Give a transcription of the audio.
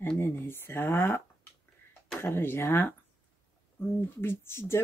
أنا نهزها نخرجها. بيتزا.